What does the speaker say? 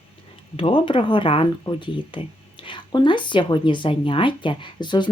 Доброго ранку, діти! У нас сьогодні заняття з